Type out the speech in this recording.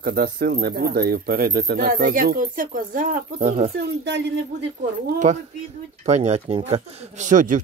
Коли сил не буде і перейдете на козу. Да, як оце коза, потім це далі не буде, корови підуть. Понятненько. Все, дівчата.